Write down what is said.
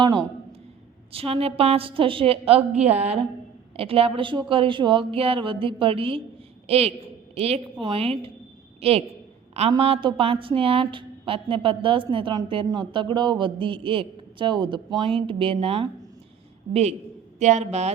ગણો. 6 ને 5 થશે 11, એટલે આપણે શું કરીશું? 11 વધી પડી 1, 1.1. આમાં તો 5 ને 8, 5 ને 5 10 ને 3 13નો તગડો, વધી 1, 14.2ના 2. ત્યારબાદ.